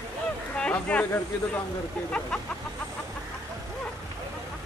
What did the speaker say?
आप बोले घर के इधर तो हम घर के इधर।